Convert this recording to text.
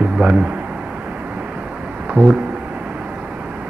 วัน พุธ